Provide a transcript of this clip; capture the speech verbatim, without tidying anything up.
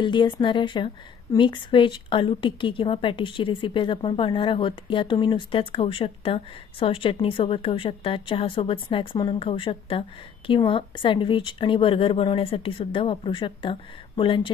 Healthy असणाऱ्या अशा mix veg आलू टिक्की किंवा पॅटीसची रेसिपी आज आपण पाहणार आहोत. या तुम्ही नुसत्याच खाऊ शकता, सॉस चटणीसोबत खाऊ शकता, चहासोबत स्नॅक्स म्हणून खाऊ शकता किंवा सँडविच आणि बर्गर बनवण्यासाठी सुद्धा वापरू शकता. मुलांच्या.